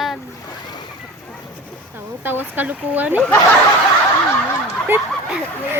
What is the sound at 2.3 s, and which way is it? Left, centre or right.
Speech, right.